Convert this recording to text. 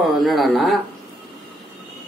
என்னடான்னா,